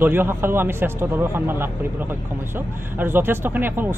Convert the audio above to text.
দলীয় শাখাৰো আমি শ্ৰেষ্ঠ দলৰ সন্মান লাভ কৰিবলৈ সক্ষম হৈছোঁ আৰু যথেষ্টখিনি এখন।